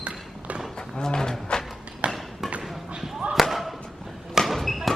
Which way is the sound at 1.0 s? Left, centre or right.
Left.